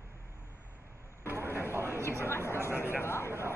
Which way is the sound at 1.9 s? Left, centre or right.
Left.